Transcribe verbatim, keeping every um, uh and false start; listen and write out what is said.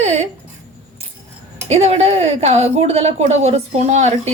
இதை விட க கூடுதலாக கூட ஒரு ஸ்பூனோ அரை டீ.